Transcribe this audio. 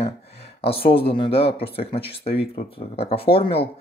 Созданы, да, просто их на чистовик тут так оформил.